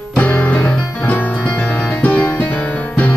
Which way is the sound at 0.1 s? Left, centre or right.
Centre.